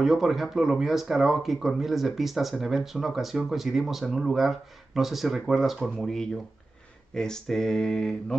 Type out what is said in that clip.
Yo, por ejemplo, lo mío es karaoke con miles de pistas en eventos. Una ocasión coincidimos en un lugar, no sé si recuerdas, con Murillo. No.